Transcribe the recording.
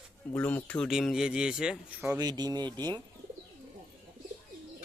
ব্লুমুখীও ডিম দিয়ে দিয়েছে, সবই ডিমে ডিম।